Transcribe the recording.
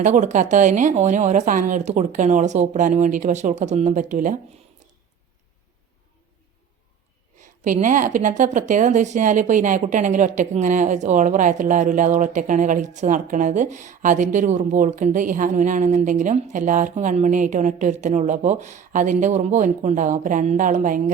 കൊടുക്കാത്തതിന് ഓന് ഓരോ സാധനങ്ങൾ എടുത്ത് കൊടുക്കുകയാണ് ഓളെ സോപ്പിടാൻ വേണ്ടിയിട്ട്. പക്ഷേ ഓൾക്കതൊന്നും പറ്റൂല. പിന്നത്തെ പ്രത്യേകത എന്താ വെച്ച് കഴിഞ്ഞാൽ ഇപ്പോൾ ഇനായക്കുട്ടിയാണെങ്കിൽ ഒറ്റയ്ക്ക് ഇങ്ങനെ ഓളെ പ്രായത്തിലുള്ള ആരുമില്ല, അതോളെ ഒറ്റയ്ക്കാണ് കളിച്ച് നടക്കണത്. അതിന്റെ ഒരു കുറുമ്പ് ഓൾക്കുണ്ട്. ഇഹാനുവിനാണെന്നുണ്ടെങ്കിലും എല്ലാവർക്കും കൺമണിയായിട്ട് ഓൻ ഒറ്റ ഒരുത്തനുള്ളൂ. അപ്പോൾ അതിന്റെ കുറുമ്പ് ഓനക്കും ഉണ്ടാകും. അപ്പോൾ രണ്ടാളും ഭയങ്കര.